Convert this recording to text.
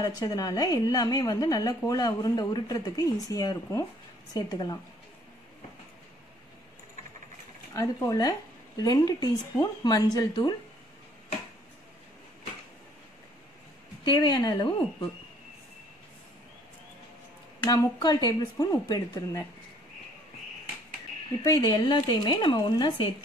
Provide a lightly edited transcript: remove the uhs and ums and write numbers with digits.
அரைச்சதுனால எல்லாமே வந்து நல்லா கோலா உருண்டை உருட்டுறதுக்கு ஈஸியாக இருக்கும். சேர்த்துக்கலாம். அதுபோல் 2 டீஸ்பூன் மஞ்சள் தூள், தேவையான அளவு உப்பு. நான் 3/4 டேபிள் ஸ்பூன் உப்பு எடுத்திருந்தேன். இப்போ இது எல்லாத்தையுமே நம்ம ஒன்றா சேர்த்து